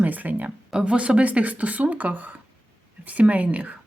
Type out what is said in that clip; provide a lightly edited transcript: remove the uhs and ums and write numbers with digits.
Мислення. В особистих стосунках, в сімейних.